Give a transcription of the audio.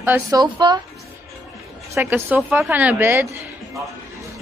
A sofa. It's like a sofa kind of bed.